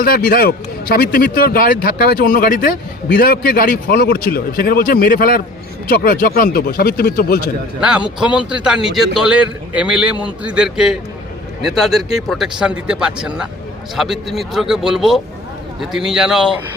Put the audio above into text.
বিধায়ক সাবিত্রী মিত্রর গাড়ির ধাক্কা হয়েছে অন্য গাড়িতে, বিধায়ককে গাড়ি ফলো করছিল, সেখানে বলছে মেরে ফেলার চক্রান্ত, সাবিত্রী মিত্র বলছেন। না, মুখ্যমন্ত্রী তার নিজের দলের এমএলএ মন্ত্রীদেরকে, নেতাদেরকেই প্রোটেকশন দিতে পারছেন না। সাবিত্রী মিত্রকে বলবো যে তিনি যেন